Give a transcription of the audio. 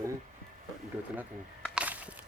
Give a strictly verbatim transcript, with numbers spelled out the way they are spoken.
Go to nothing.